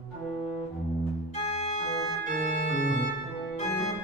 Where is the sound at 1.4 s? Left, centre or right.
Left.